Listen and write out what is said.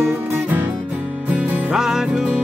Try to